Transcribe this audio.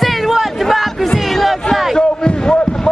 This is what democracy looks like. Show me what.